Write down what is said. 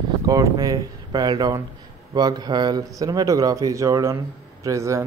Courtney Peldon, Bug Hall. Cinematography Jordan Prison.